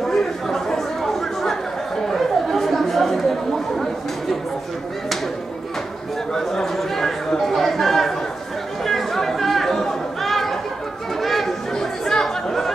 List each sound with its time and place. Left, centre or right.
0.1 s chatter: centre
6.3 s a sound: centre
8.8 s chatter: centre